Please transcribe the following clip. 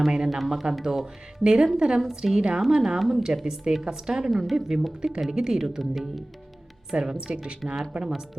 నమ్మకంతో నిరంతరం శ్రీరామనామం జపిస్తే కష్టాల నుండి విముక్తి కలిగి తీరుతుంది. సర్వం శ్రీకృష్ణార్పణమస్తు.